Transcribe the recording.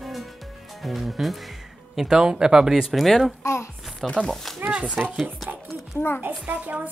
Uhum. Então, é pra abrir esse primeiro? É. Então tá bom. Não, deixa esse aqui. Esse daqui. Não. Esse daqui é um.